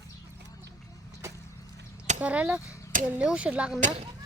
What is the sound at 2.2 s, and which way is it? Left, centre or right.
Speech, centre.